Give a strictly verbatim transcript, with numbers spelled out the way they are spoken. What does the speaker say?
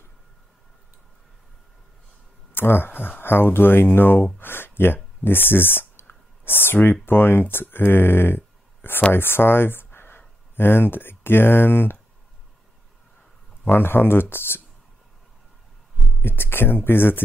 Ah, how do I know? Yeah, this is three point five five, and again one hundred. It can't be that.